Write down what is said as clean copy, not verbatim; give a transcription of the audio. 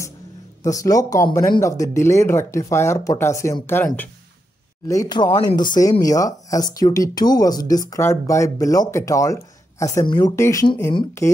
The slow component of the delayed rectifier potassium current. Later on in the same year, SQT2 was described by Belloc et al. As a mutation in K